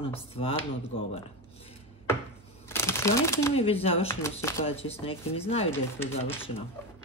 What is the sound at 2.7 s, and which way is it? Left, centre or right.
Speech, centre.